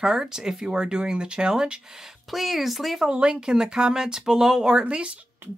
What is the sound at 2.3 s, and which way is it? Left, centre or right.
Speech, centre.